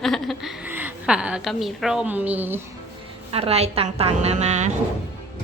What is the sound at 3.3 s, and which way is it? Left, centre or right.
A woman's voice, right.